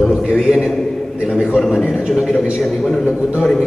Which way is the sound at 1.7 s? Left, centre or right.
Right.